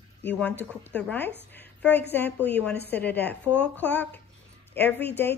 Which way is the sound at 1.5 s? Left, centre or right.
Centre.